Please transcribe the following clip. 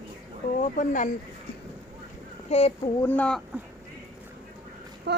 โอ้เพิ่นนั่น เทปูนเนาะ